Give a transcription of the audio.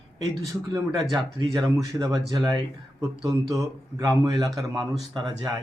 এই 200 কিলোমিটার যাত্রী যারা মুর্শিদাবাদ জেলায় প্রত্যন্ত গ্রাম্য এলাকার মানুষ তারা যায়।